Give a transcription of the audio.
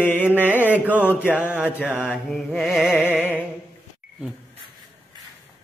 जीने को क्या चाहिए।